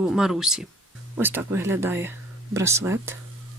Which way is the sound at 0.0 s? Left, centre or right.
Centre.